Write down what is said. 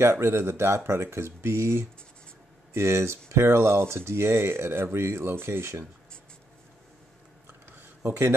Got rid of the dot product because B is parallel to dA at every location. Okay,